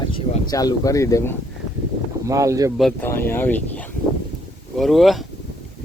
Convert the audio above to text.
પાછી વાર ચાલુ કરી દેવું. માલ જો બધા અહીંયા આવી ગયા, બરોબર.